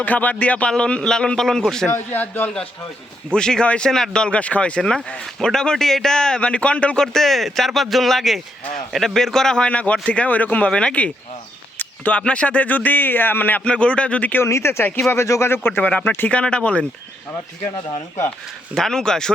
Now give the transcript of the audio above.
খাবার দিয়া লালন পালন করছেন? খাওয়াইছি আর দল গাছ খাওয়াইছি। ভুসি খাওয়াইছেন আর দল ঘাস খাওয়াইছেন না? মোটামুটি এটা মানে কন্ট্রোল করতে 4-5 জন লাগে, এটা বের করা হয় না ঘর থেকে ওইরকম ভাবে নাকি? তো আপনার সাথে যদি মানে আপনার গরুটা যদি কেউ নিতে চায় কিভাবে যোগাযোগ করতে পারে? আপনার ঠিকানাটা বলেন। আমার ঠিকানা ধানুকা। ধানুকা।